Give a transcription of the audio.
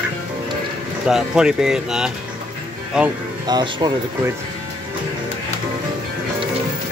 That'll probably be it now. Oh, I swallowed a quid.